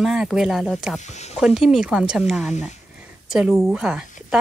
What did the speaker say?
มากเวลาเราจับคนที่มีความชำนาญน่ะ จะรู้ค่ะ